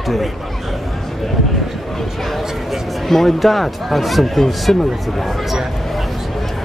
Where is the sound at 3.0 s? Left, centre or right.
Centre.